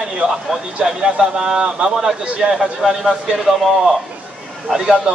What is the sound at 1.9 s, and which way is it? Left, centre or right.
A man's voice, centre.